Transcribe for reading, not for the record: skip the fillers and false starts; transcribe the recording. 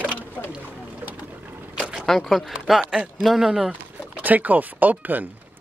Uncle, no, no, no, no. Take off, open.